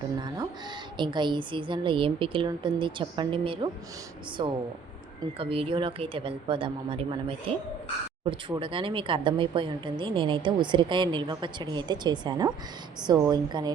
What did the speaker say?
అనుకుంటున్నాను. ఇంకా ఈ సీజన్లో ఏం పికిల్ ఉంటుంది చెప్పండి మీరు. సో ఇంకా వీడియోలోకి అయితే వెళ్ళిపోదామా మరి మనమైతే. ఇప్పుడు చూడగానే మీకు అర్థమైపోయి ఉంటుంది, నేనైతే ఉసిరికాయ నిల్వ పచ్చడి అయితే చేశాను. సో ఇంకా నేను